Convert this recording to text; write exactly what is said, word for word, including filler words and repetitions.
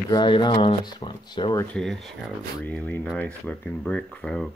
Drag it on. I just want to show her to you. She got a really nice looking brick, folks.